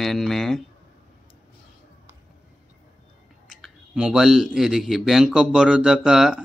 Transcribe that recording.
में मोबाइल, ये देखिए बैंक ऑफ बड़ौदा का।